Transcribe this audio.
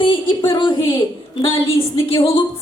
І пироги, налісники, голубці.